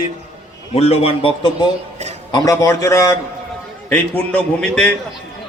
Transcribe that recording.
মূল্যবান বক্তব্য। আমরা বড়জোড়ার এই পুণ্যভূমিতে।